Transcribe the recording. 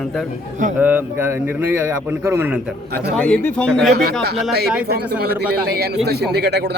नंतर निर्णय आपण करू म्हणे नंतर. असं त्यांनी एबी फॉर्म आपल्याला काय फॉर्म तुम्हाला दिलेला नाही, या नुसतं शिंदे गटाकडून.